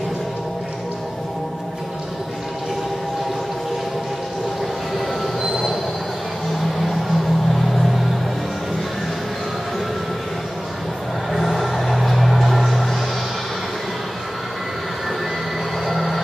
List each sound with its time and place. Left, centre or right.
4.9 s train wheels squealing: centre
6.6 s music: centre
11.3 s music: centre
15.9 s vehicle: centre